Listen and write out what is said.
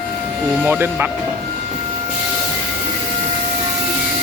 อู่โมเดิร์นบัส